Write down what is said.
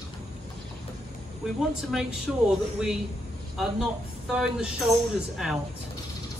We want to make sure that we are not throwing the shoulders out.